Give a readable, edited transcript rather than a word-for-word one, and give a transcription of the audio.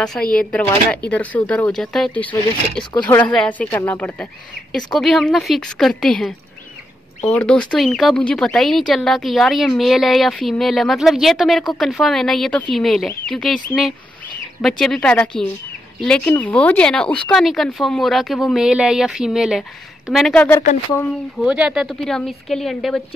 सा ये दरवाज़ा इधर से उधर हो जाता है, तो इस वजह से इसको थोड़ा सा ऐसे करना पड़ता है। इसको भी हम ना फिक्स करते हैं। और दोस्तों इनका मुझे पता ही नहीं चल रहा कि यार ये मेल है या फीमेल है। मतलब ये तो मेरे को कंफर्म है ना, ये तो फीमेल है क्योंकि इसने बच्चे भी पैदा किए हैं, लेकिन वो जो है ना उसका नहीं कंफर्म हो रहा कि वो मेल है या फीमेल है। तो मैंने कहा अगर कंफर्म हो जाता है तो फिर हम इसके लिए अंडे बच्चे।